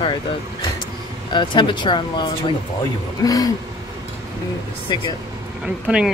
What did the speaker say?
Sorry, the temperature on low. And like Turn the volume up. Take it. I'm putting.